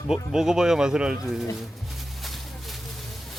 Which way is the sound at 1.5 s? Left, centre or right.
Centre.